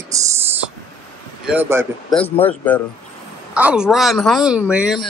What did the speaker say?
Yeah, baby, that's much better. I was riding home, man,